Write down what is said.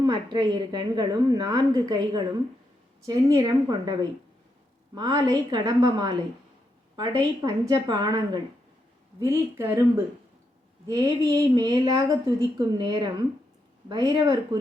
மற்ற இரு கண்களும் நான்கு கைகளும் செந்நிறம் கொண்டவை. மாலை கடம்ப மாலை, படை பஞ்ச பாணங்கள், வில் கரும்பு. தேவியை மேலாக துதிக்கும் நேரம் பைரவர்.